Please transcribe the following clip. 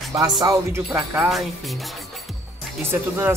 Passar o vídeo pra cá, enfim. Isso é tudo na